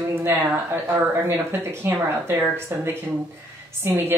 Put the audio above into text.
Doing that, or I'm going to put the camera out there because then they can see me get.